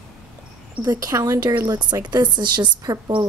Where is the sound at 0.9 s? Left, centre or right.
Right.